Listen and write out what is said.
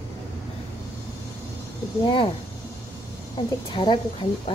애기야, 산책 잘하고.